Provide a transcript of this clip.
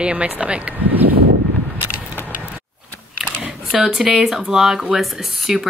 In my stomach. So today's vlog was super